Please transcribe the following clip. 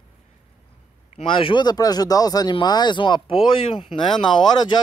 Uma ajuda para ajudar os animais, um apoio, né? Na hora de